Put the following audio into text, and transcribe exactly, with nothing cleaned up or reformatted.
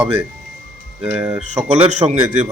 সকলের সঙ্গে যে।